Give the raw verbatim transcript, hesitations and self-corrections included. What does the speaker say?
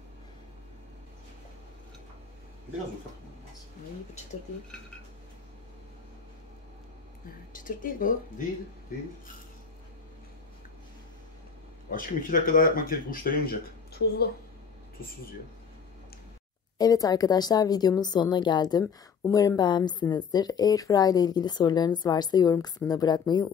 Biraz ufak olmaz. Ay, bu çıtır değil. Ha, çıtır değil bu. Değil, değil. Aşkım iki dakika daha yapmak gerek. Uçları yanacak. Tuzlu. Tuzsuz ya. Evet arkadaşlar, videomun sonuna geldim. Umarım beğenmişsinizdir. Airfryer ile ilgili sorularınız varsa yorum kısmına bırakmayı